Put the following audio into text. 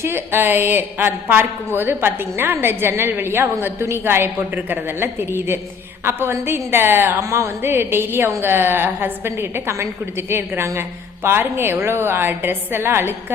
அது பார்க்கும்போது பார்த்தீங்கன்னா அந்த ஜன்னல் வழியாக அவங்க துணி காய போட்டிருக்கிறதெல்லாம் தெரியுது. அப்போ வந்து இந்த அம்மா வந்து டெய்லி அவங்க ஹஸ்பண்டுக்கிட்ட கமெண்ட் கொடுத்துட்டே இருக்கிறாங்க, பாருங்க எவ்வளோ ட்ரெஸ் எல்லாம் அழுக்கா.